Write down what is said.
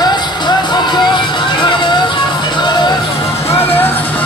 Encore, allez, allez, allez.